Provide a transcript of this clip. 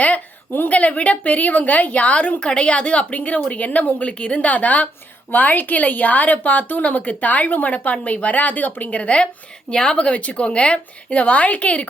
உங்களை விட பெரியவங்க யாரும் கிடையாது அப்படிங்கிற ஒரு எண்ணம் உங்களுக்கு இருந்தாதான் வாழ்க்கையில யாரை பார்த்தும் நமக்கு தாழ்வு மனப்பான்மை வராது அப்படிங்கிறத ஞாபகம் வச்சுக்கோங்க. இந்த வாழ்க்கை இருக்கு.